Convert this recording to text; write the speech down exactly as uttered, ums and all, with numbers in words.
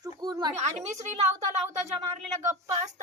सुकून वाटतो. आणि मिसरी लावता लावता ज्या मारलेल्या गप्पा असतात.